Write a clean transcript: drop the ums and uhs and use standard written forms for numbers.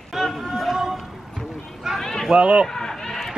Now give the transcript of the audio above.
Well up.